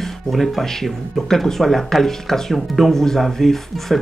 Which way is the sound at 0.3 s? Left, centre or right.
Centre.